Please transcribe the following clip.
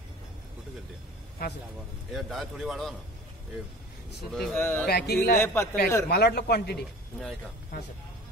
कुठे गेले? हा सर. हे डाळ थोडी वाढवा ना, हे थोडं. पॅकिंगला लय पातळ. मला वाटलं क्वांटिटी. तुम्ही ऐका. हा सर.